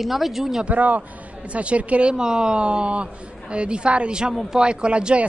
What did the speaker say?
Il 9 giugno però insomma, cercheremo di fare, diciamo, un po', ecco, la gioia.